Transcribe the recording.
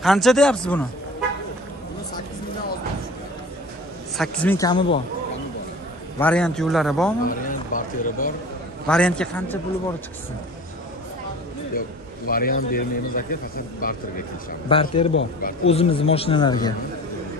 Qancha deyapsiz buni? Buni 8 mingdan ozgina. 8 ming kami bor. Variant yo'llari bormi? Variant barteri bor. Variantga qancha puli bor chiqsin? Yo'q, variant bermaymiz aka, faqat barterga kelishamiz. Barter bor. O'zimiz mashinalarga.